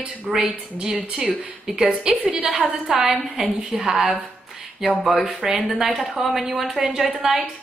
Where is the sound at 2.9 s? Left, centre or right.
Centre.